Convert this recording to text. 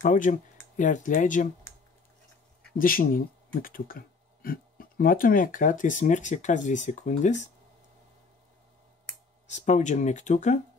Spaudžiam ir atleidžiam dešinį mygtuką. Matome, kad jis mirksi kas 2 sekundės. Spaudžiam mygtuką.